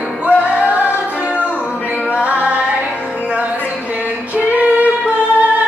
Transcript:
World to be mine. Nothing can keep us.